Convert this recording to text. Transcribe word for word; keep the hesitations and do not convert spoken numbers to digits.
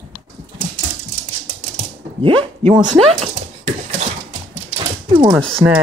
Yeah? You want a snack? You want a snack?